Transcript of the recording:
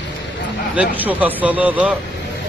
Ve birçok hastalığa da.